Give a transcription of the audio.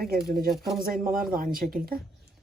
Geri döneceğim. Kırmızı elmaları da aynı şekilde.